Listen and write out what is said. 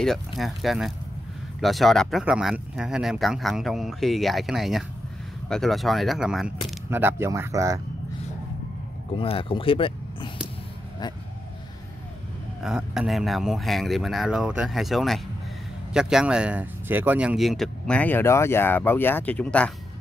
Được ha các anh em. Lò xo đập rất là mạnh ha, anh em cẩn thận trong khi gài cái này nha. Bởi cái lò xo này rất là mạnh, nó đập vào mặt là cũng là khủng khiếp đấy. Đấy. Đó, anh em nào mua hàng thì mình alo tới hai số này, chắc chắn là sẽ có nhân viên trực máy ở đó và báo giá cho chúng ta.